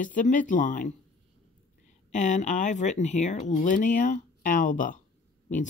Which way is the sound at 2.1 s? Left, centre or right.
Left.